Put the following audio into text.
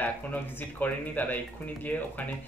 এখনো ভিজিট করেনি তারা এক্ষুনি গিয়ে ওখানে।